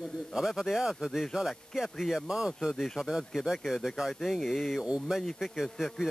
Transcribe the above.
Robert Fotéas, déjà la quatrième manche des championnats du Québec de karting et au magnifique circuit.